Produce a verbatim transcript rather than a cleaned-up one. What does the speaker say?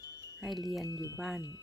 ให้เรียนอยู่บ้าน